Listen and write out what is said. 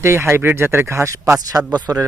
এই হাইব্রিড জাতের ঘাস 5-7 বছরের।